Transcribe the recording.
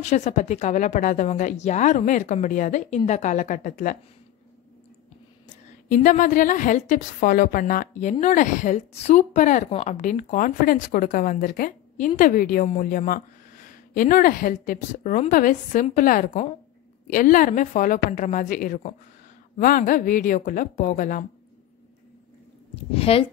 கான்ஷியஸை பற்றி கவலைப்படாதவங்க யாருமே இருக்க முடியாது இந்த காலகட்டத்தில். இந்த மாதிரியெல்லாம் health tips follow பண்ணால் என்னோட ஹெல்த் சூப்பராக இருக்கும் அப்படின்னு கான்ஃபிடென்ஸ் கொடுக்க வந்திருக்கேன் இந்த வீடியோ மூலியமாக. என்னோட ஹெல்த் டிப்ஸ் ரொம்பவே சிம்பிளாக இருக்கும், எல்லாருமே ஃபாலோ பண்ணுற மாதிரி இருக்கும். வாங்க வீடியோக்குள்ளே போகலாம். ஹெல்த்.